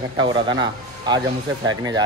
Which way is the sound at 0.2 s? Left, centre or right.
Centre.